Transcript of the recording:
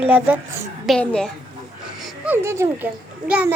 Beni. Ben dedim ki gelme.